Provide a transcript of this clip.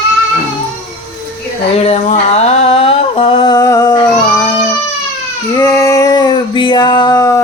ఈడేమో ఏ బియా.